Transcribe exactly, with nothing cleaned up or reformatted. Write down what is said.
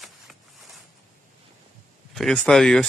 Перестав її ось.